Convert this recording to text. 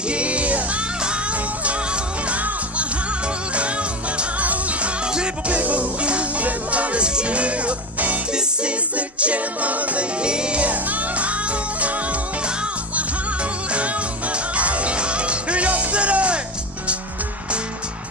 Year. People, people, everybody's here. This is the jam of the year. New York City!